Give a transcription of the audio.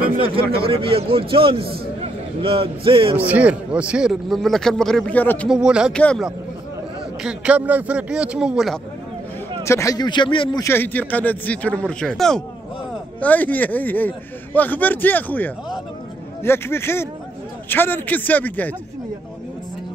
المملكة المغربية قول تونس ولا الجزائر. وسير المملكة المغربية راه تمولها كاملة، كاملة افريقيا تمولها. تنحيوا جميع المشاهدين قناة زيتون المرجان. اي اي اي واخبرتي يا أخويا، ياك بخير؟ شحال الكسابي قاعد؟